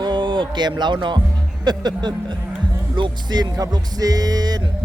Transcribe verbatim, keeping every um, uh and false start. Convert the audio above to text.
เกมแล้วเนาะ ลูกสิ้นครับลูกสิ้น